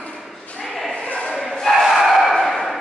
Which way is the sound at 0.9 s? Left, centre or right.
Left.